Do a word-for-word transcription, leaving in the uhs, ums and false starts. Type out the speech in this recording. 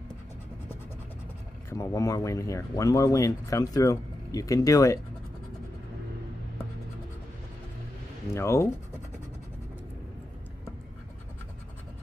Come on, one more win here. One more win. Come through. You can do it. No.